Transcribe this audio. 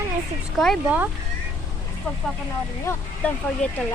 And subscribe ah. Pagpapanoorin nyo. Don't forget to